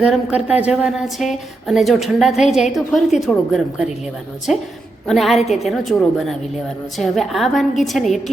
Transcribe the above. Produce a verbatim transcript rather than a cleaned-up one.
ગરમ કરતા જવાના છે અને જો ઠંડા થઈ જાય તો ફરીથી થોડો ગરમ કરી લેવાનો છે અને આ રીતે તેનો ચૂરો બનાવી લેવાનો છે. હવે આ વાનગી છે ને એટલી